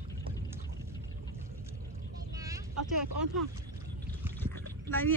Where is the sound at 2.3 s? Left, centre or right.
Centre.